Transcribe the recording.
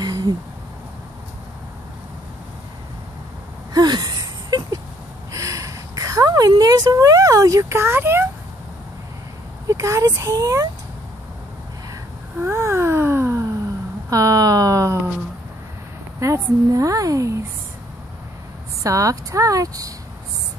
Cohen, there's Will. You got him? You got his hand? Oh, that's nice. Soft touch.